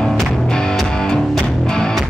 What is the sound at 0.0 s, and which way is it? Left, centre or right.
Music, centre.